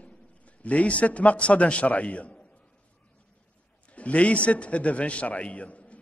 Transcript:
ليست مقصدا شرعيا، ليست هدفا شرعيا.